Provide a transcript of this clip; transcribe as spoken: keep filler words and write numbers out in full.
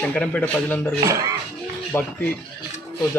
శంకరంపేట ప్రజలందరూ కూడా భక్తితో.